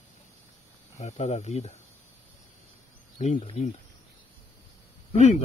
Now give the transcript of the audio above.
Vai para a vida. Linda, linda. Linda!